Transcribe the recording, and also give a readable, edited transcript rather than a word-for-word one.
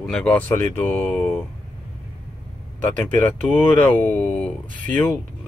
O negócio ali da temperatura, o fuel.